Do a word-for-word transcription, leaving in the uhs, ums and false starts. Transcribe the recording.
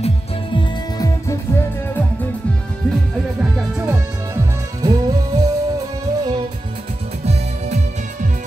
كنت أنا وحدي في ايا كاع كاع.